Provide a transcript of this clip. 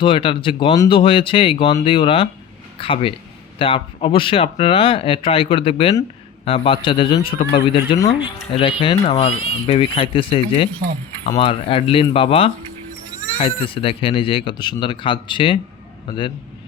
এটার যে গন্ধ হয়েছে, এই গন্ধেই ওরা খাবে। তাই অবশ্যই আপনারা ট্রাই করে দেখবেন বাচ্চাদের জন্য, ছোটো বাবিদের জন্য। দেখেন আমার বেবি খাইতেছে, এই যে আমার অ্যাডলিন বাবা খাইতেছে, দেখেন এই যে কত সুন্দর খাচ্ছে আমাদের।